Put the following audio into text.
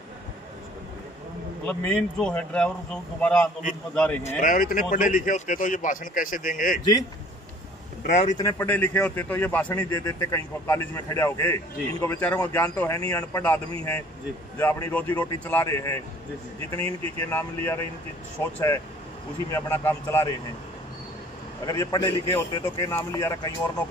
मतलब मेन जो है ड्राइवर जो दोबारा आंदोलन पर जा रहे हैं। ड्राइवर इतने पढ़े लिखे होते तो ये भाषण कैसे देंगे? जी। ड्राइवर इतने पढ़े लिखे होते तो ये भाषण ही दे देते कहीं को कॉलेज में खड़े हो गए। इनको बेचारों को ज्ञान तो है नहीं, अनपढ़ आदमी है जो अपनी रोजी रोटी चला रहे हैं। जितनी इनकी के नाम लिया रहे, इनकी सोच है उसी में अपना काम चला रहे हैं। अगर ये पढ़े लिखे होते तो के नाम लिया रहे कहीं और नौकरी।